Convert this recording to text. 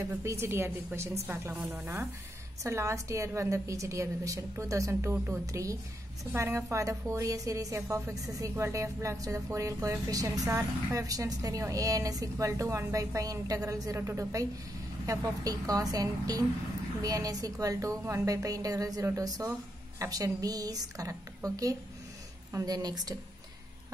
இப்போ PGTRB questions பார்க்கலாம் ஒன்று ஒன்றா. So last year வந்த PGTRB question 2002-23. So பாருங்கள், for the Fourier series f of x is equal to f belongs to the Fourier coefficients are, coefficients தெரியும், an is equal to 1 by pi integral 0 to 2 pi f of t cos nt, bn is equal to 1 by pi integral 0 to, so option B is correct. Okay, and then next.